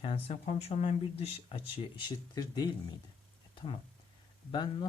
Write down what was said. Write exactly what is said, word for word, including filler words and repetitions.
Kendisine komşu olmayan bir dış açıya eşittir değil miydi? E, tamam. Ben